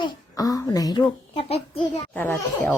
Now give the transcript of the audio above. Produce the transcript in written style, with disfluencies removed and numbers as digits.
อ๋อไหนลูก จะไปจี แต่ละแถว